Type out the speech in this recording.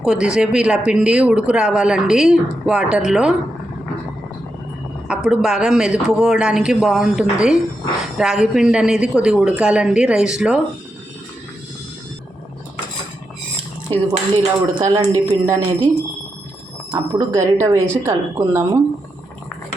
కొద్దిసేపు ఇలా పిండి ఉడుకు రావాలండి వాటర్లో. అప్పుడు బాగా మెదుపుకోవడానికి బాగుంటుంది. రాగి పిండి అనేది కొద్దిగా ఉడకాలండి రైస్లో. ఇదిగోండి, ఇలా ఉడకాలండి పిండి అనేది. అప్పుడు గరిట వేసి కలుపుకుందాము.